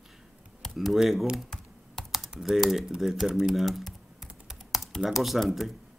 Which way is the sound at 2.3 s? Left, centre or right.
Centre.